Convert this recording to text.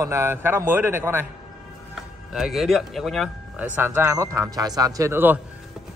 Còn khá là mới đây này con này. Đấy, ghế điện nha các bác nhá. Đấy, sàn da nó thảm trải sàn trên nữa rồi.